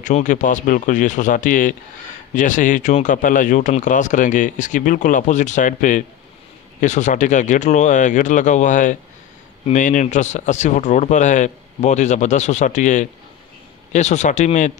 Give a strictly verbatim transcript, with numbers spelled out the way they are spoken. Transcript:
चूँ के पास बिल्कुल ये सोसाइटी है। जैसे ही चूँ का पहला U turn cross करेंगे, इसकी बिल्कुल अपोजिट साइड पे ये सोसाइटी का गेट लो गेट लगा हुआ है। मेन एंट्रेंस अस्सी फुट रोड पर है। बहुत ही ज़बरदस्त सोसाइटी है। इस सोसाइटी में।